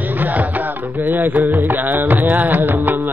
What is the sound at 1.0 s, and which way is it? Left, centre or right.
Music, right.